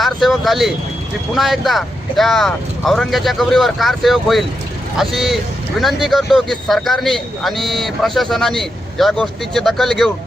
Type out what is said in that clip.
कारसेवक झाली ती पुन्हा एकदा त्या औरंग्याच्या कबरीवर कारसेवक होईल अशी विनंती करतो की सरकारने आणि प्रशासनाने या गोष्टीची दखल घेऊन.